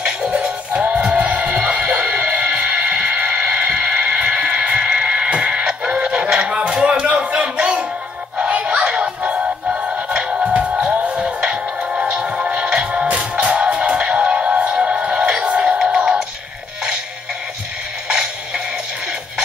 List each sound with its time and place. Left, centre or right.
0.0 s music: right
18.0 s music: centre